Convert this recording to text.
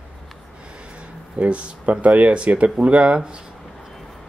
Es pantalla de 7 pulgadas.